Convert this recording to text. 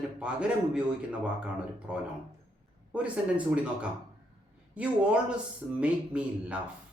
പകരം ഉപയോഗിക്കുന്ന വാക്കാണ് ഒരു പ്രോനൗൺ. ഒരു സെൻറ്റൻസ് കൂടി നോക്കാം. You always make me laugh.